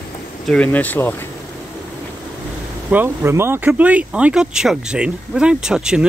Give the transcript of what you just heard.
Doing this lock. Well, remarkably, I got chugs in without touching the